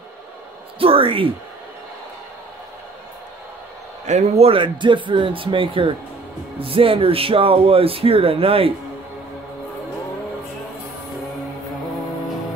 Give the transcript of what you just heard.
3. And what a difference maker Xander Shaw was here tonight.